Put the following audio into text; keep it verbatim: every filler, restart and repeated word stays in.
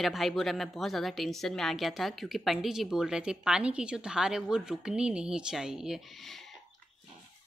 मेरा भाई बोल रहा है मैं बहुत ज़्यादा टेंशन में आ गया था क्योंकि पंडित जी बोल रहे थे पानी की जो धार है वो रुकनी नहीं चाहिए।